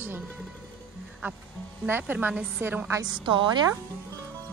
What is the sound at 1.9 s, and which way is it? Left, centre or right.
Speech, right.